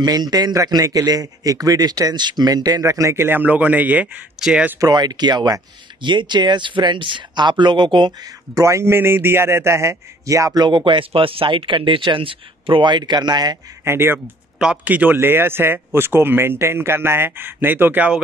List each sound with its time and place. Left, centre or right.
0.0 s speech: right
2.8 s speech: right; by 4.2 s centre
4.4 s speech: centre
4.7 s speech: right
8.3 s a man's voice: right
10.6 s speech: right
13.8 s speech: right